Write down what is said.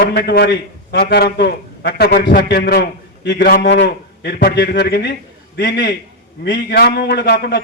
Government వారి సహకారంతో రక్త పరీక్షా కేంద్రం ఈ గ్రామంలో ఏర్పాటు చేయడం జరిగింది. దీన్ని మీ గ్రామంలో కాకుండా